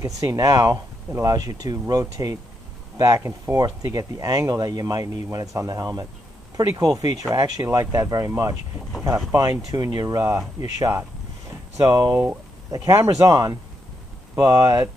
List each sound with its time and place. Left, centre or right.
0.0 s speech: right
7.7 s speech: right
9.7 s speech: right
12.1 s speech: centre
12.7 s speech: right